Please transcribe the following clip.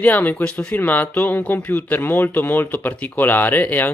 Vediamo in questo filmato un computer molto molto particolare e anche